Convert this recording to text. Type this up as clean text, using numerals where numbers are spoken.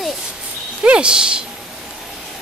Fish.